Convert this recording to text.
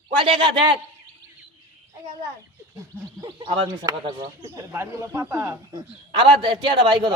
কয় টাকা দেখ। 1000। আবার মিশা কথা কো। আবার টিয়াটা বাই করো।